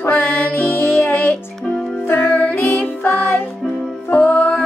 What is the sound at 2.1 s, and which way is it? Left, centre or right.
Music, left.